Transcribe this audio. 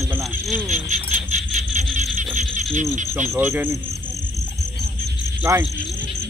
ប៉ុណ្ណាចុងក្រោយគេនេះដៃ។